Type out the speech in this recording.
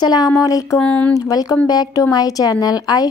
Assalamualaikum, welcome back to my channel. I